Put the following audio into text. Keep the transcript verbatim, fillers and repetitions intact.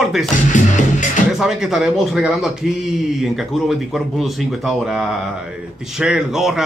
Ustedes saben que estaremos regalando aquí en K Q noventa y cuatro punto cinco esta hora, eh, t-shirt, gorra.